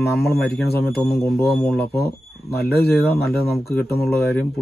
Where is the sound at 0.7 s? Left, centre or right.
Left.